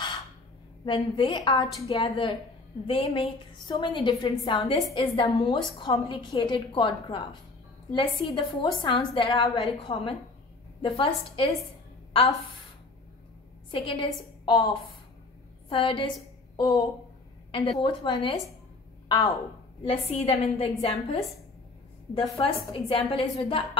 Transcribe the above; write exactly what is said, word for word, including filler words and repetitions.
When they are together, they make so many different sounds. This is the most complicated chord graph. Let's see the four sounds that are very common. The first is uff, second is off, third is o, and the fourth one is ow. Let's see them in the examples. The first example is with the.